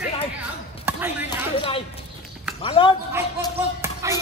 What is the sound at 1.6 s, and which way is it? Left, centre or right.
Clip-clop, centre.